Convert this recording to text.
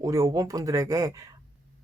우리 5번 분들에게.